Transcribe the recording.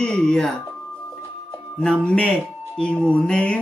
Name ingoneng.